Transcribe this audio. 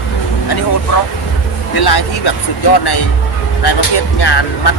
อันนี้โฮดบล็อก เป็นลายที่แบบสุดยอดในประเภทงานมัด